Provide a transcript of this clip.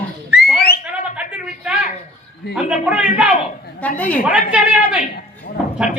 கோழைத்தனமா கண்ணீர் விட்டா அந்த குடல் என்ன ஆகும்? தந்தையே. வளர்ச்சி அடையாதை. சற்று.